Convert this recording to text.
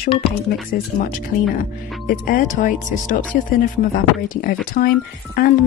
Paint mixes much cleaner. It's airtight, so stops your thinner from evaporating over time and